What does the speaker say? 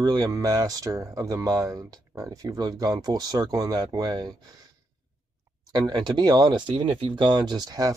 Really a master of the mind, right? If you've really gone full circle in that way. And to be honest, even if you've gone just half